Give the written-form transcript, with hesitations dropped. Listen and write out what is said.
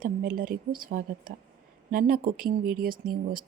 ತಮ್ಮೆಲ್ಲರಿಗೂ ಸ್ವಾಗತ. ನನ್ನ ಕುಕ್ಕಿಂಗ್ ವೀಡಿಯೋಸ್ ನೀವು.